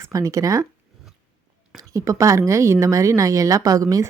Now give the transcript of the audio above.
பண்ணிக்கிறேன். இப்போ பாருங்கள், இந்த மாதிரி நான் எல்லா பாகுமே.